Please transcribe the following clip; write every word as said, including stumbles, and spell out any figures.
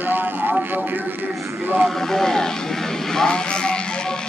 Anto Kirgis Ivan.